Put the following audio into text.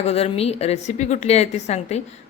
अगोदर मी रेसिपी कुठली आहे ते सांगते.